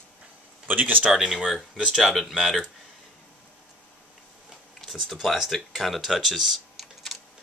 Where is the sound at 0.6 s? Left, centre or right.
Right.